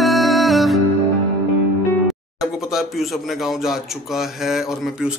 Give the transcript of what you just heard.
आपको पता है पीयूष अपने गांव जा चुका है और मैं पीयूष।